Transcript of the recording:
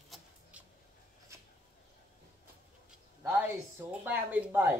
Đây số 37.